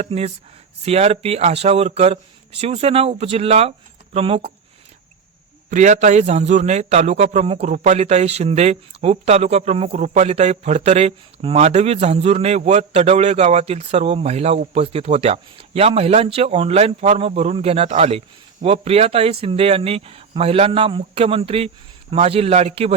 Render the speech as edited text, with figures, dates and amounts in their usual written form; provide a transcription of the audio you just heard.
मदतनीस, CRP, आशा worker, Shiv Sena उपजिल्हा प्रमुख प्रियाताई झांजुर्णे, तालुका प्रमुख रुपालीताई शिंदे, उपतालुका प्रमुख रुपालीताई फडतरे, माधवी झांजुर्णे व तडवळे गावातील सर्व महिला उपस्थित होत्या. या महिलांचे ऑनलाईन फॉर्म भरून घेण्यात आले व प्रियाताई शिंदे यांनी महिलांना मुख्यमंत्री माझी लाडकी.